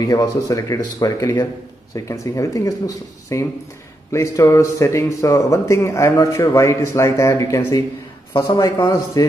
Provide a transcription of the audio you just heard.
We have also selected a squircle here, so you can see everything is looks same. Play Store settings. So one thing I'm not sure why it is like that. You can see for some icons they